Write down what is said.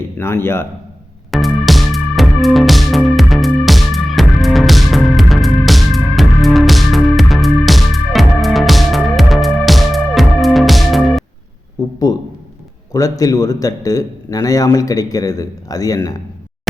நான் யார்? உப்பு. குளத்தில் ஒரு தட்டு நனையாமல் கிடக்கிறது. அது என்ன?